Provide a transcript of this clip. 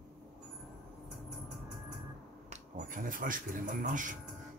Aber keine Freispiele im Anmarsch.